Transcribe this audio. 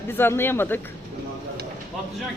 Biz anlayamadık. Patlıcan.